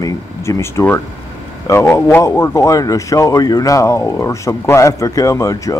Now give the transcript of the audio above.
Jimmy Stewart. What we're going to show you now are some graphic images.